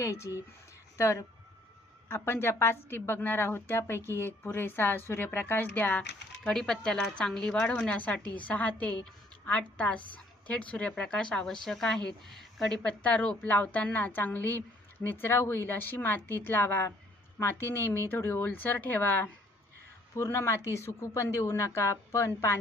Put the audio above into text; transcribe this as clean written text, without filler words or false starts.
घ्यायची. तर आपण ज्या 5 टीप बघणार आहोत त्यापैकी एक, पुरेसा सूर्यप्रकाश द्या. कढीपत्त्याला चांगली वाढ होण्यासाठी 6 ते 8 तास थेट सूर्यप्रकाश आवश्यक आहेत. कढीपत्ता रोप लावताना चांगली निचरा होईल अशी मातीत लावा. माती नेहमी थोडी ओलसर ठेवा. पूर्ण माती सुकू पण देऊ नका, पण पाणी.